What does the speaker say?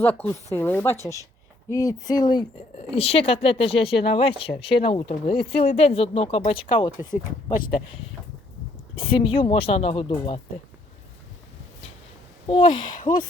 Закусили, і бачиш, і цілий, і ще котлети ж я ще на вечір, ще й на утро буде. І цілий день з одного кабачка, от, бачите, сім'ю можна нагодувати. Ой, господи.